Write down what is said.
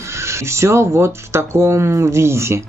И все вот в таком виде.